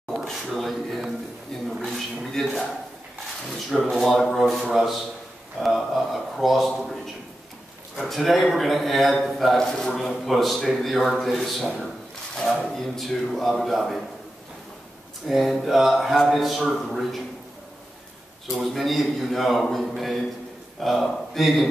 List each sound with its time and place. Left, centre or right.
0.3 s a sound: centre
3.9 s speech: centre
8.0 s speech: centre
12.4 s a sound: centre
12.6 s speech: centre
15.2 s speech: centre
18.5 s speech: centre